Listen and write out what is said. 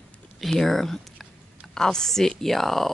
Here, I'll sit y'all.